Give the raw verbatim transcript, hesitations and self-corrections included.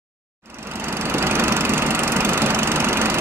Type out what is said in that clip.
(no speech)